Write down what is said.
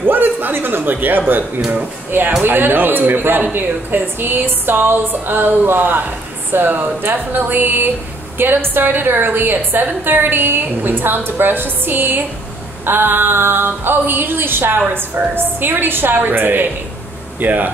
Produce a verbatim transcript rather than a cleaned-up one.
What? It's not even. I'm like, yeah, but you know. I Yeah, we gotta do what know it's gonna be a we gotta problem. do because he stalls a lot. So definitely get him started early at seven thirty. Mm-hmm. We tell him to brush his teeth. Um, oh, he usually showers first. He already showered Right. today. Yeah.